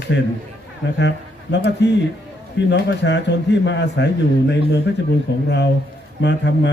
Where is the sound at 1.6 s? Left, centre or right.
Left.